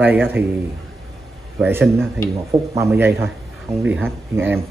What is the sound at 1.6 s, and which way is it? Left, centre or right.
Speech, centre.